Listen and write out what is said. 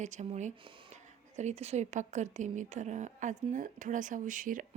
त्याच्यामुळे. तर इथं स्वयंपाक करते मी. तर आज ना थोडासा उशीर.